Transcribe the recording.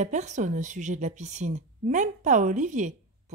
À personne au sujet de la piscine, même pas Olivier.